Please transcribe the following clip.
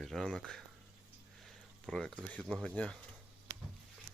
Ранок. Проект вихідного дня.